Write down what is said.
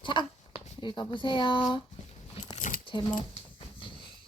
자, 읽어보세요. 제목.